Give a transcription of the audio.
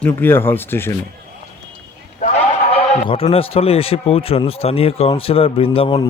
বিষ্ণুপ্রিয়া হল স্টেশনে। ঘটনাস্থলে এসে পৌঁছন স্থানীয় কাউন্সিলর বৃন্দাবন।